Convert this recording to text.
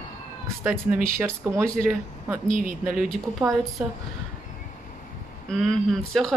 Кстати, на Мещерском озере вот, не видно, люди купаются. Угу, все.